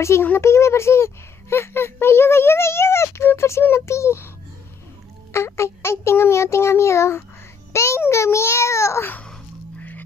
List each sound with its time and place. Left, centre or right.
0.0 s speech: left
5.3 s speech: left
9.8 s music: left